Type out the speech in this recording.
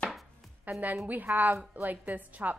And then we have like this chopped